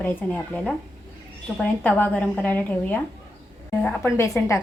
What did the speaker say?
करायचं नाही आपल्याला. तोपर्यंत तवा गरम करायला ठेवूया. आपण बेसन टाक.